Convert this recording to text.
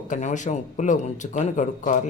ఒక నిమిషం ఉప్పులో ఉంచుకొని కడుక్కోవాలి.